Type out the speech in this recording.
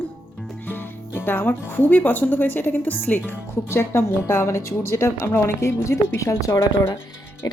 এটা আমার খুবই পছন্দ হয়েছে। এটা কিন্তু স্লিক, খুব যে একটা মোটা মানে চূড় যেটা আমরা অনেকেই বুঝি তো বিশাল চড়া টড়া, এটা।